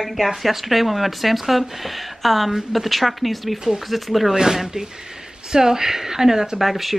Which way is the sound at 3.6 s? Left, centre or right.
Centre.